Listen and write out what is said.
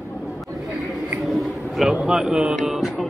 Hello, hi, how